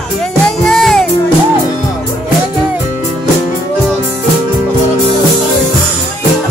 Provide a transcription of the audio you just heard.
Yay, yay, yay!